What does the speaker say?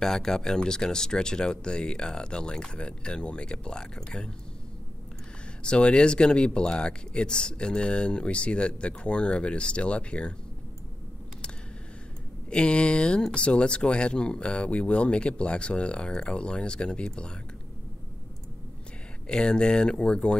Back up, and I'm just going to stretch it out the length of it, and we'll make it black, okay? So it is going to be black. And then we see that the corner of it is still up here. And so let's go ahead and we will make it black, so our outline is going to be black. And then we're going